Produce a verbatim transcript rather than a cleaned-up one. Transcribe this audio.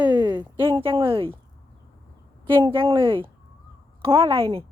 อ เก่งจังเลย เก่งจังเลย ขออะไรนี่